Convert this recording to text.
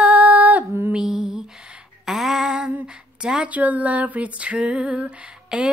Love me and that your love is true.